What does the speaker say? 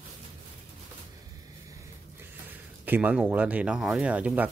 Khi mở nguồn lên thì nó hỏi chúng ta.